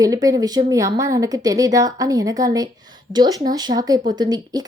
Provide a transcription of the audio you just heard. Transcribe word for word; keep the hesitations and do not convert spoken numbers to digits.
వెళ్ళిపోయిన విషయం మీ అమ్మా నాన్నకి తెలీదా అని అనగానే జ్యోత్స్న షాక్ అయిపోతుంది. ఇక.